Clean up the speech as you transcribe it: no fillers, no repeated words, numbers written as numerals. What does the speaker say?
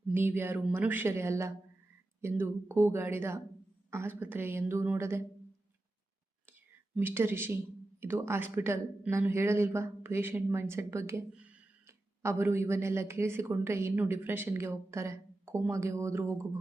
ನೀವ್ಯಾರೂ ಮನುಷ್ಯರೇ ಅಲ್ಲ ಎಂದು ಕೂಗಾಡಿದ ಆಸ್ಪತ್ರೆ ಎಂದೂ ನೋಡದೆ. ಮಿಸ್ಟರ್ ರಿಷಿ, ಇದು ಹಾಸ್ಪಿಟಲ್. ನಾನು ಹೇಳಲಿಲ್ವಾ ಪೇಷಂಟ್ ಮೈಂಡ್ಸೆಟ್ ಬಗ್ಗೆ? ಅವರು ಇವನ್ನೆಲ್ಲ ಕೇಳಿಸಿಕೊಂಡ್ರೆ ಇನ್ನೂ ಡಿಪ್ರೆಷನ್ಗೆ ಹೋಗ್ತಾರೆ. ಕೋಮಾಗೆ ಹೋದರೂ ಹೋಗಬಹುದು.